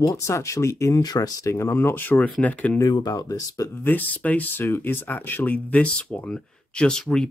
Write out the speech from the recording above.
What's actually interesting, and I'm not sure if NECA knew about this, but this spacesuit is actually this one, just